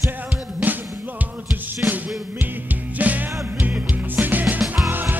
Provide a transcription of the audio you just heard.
Tell it wouldn't belong to she with me, yeah, me. Singing.